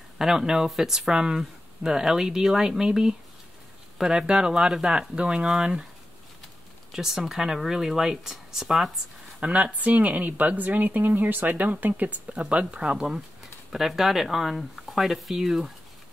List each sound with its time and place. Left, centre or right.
0.2 s speech: centre
6.9 s speech: centre
9.4 s speech: right
13.0 s speech: centre